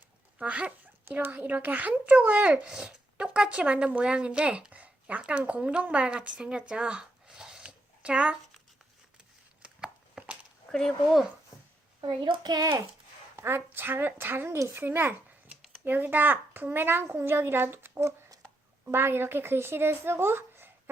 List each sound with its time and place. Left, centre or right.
0.3 s dog: centre
1.1 s speech: right
9.6 s chopping: centre
10.7 s speech: centre
11.5 s a sound: centre
11.9 s a child's voice: right
13.3 s a woman's voice: right